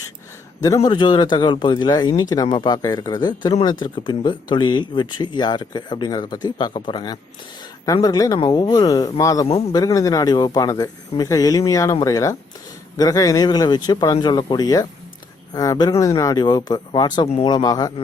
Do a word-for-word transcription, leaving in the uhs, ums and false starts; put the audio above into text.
தினமொரு ஜோதிட தகவல் பகுதியில் இன்னைக்கு நம்ம பார்க்க இருக்கிறது திருமணத்திற்கு பின்பு தொழிலில் வெற்றி யாருக்கு அப்படிங்கிறத பற்றி பார்க்க போகிறோங்க. நண்பர்களே, நம்ம ஒவ்வொரு மாதமும் பிருகணித நாடி வகுப்பானது மிக எளிமையான முறையில் கிரக இணைவுகளை வச்சு பலன் சொல்லக்கூடிய பிருகணித நாடி வகுப்பு வாட்ஸ்அப் மூலமாக.